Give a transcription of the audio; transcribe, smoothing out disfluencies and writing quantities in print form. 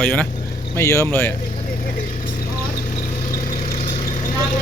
อยู่นะ ไม่เยิ้มเลยอ่ะ